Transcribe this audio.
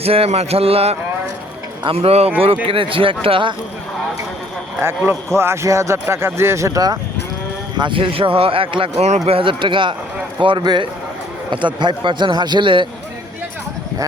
মাশাল্লাহ, আমরা গরু কিনেছি একটা 1,80,000 টাকা দিয়ে, সেটা হাসিল সহ 1,89,000 টাকা পড়বে, অর্থাৎ 5% হাসিলে।